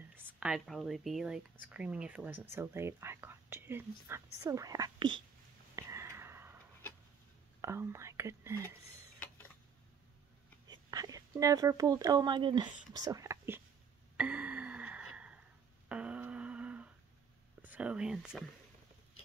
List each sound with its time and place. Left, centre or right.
0.3 s speech: centre
5.8 s a sound: centre
7.6 s speech: centre
10.7 s speech: centre
14.1 s a sound: centre
17.6 s whispering: centre